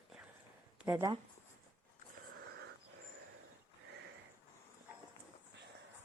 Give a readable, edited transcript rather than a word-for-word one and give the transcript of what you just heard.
Neden?